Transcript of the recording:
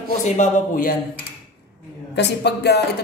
Po sa ibaba po yan. Kasi pagka ito